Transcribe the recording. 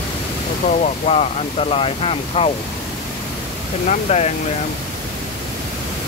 แล้วก็บอกว่าอันตรายห้ามเข้า เป็นน้ำแดงเลยครับ